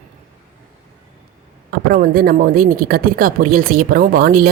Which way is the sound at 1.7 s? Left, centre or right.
Right.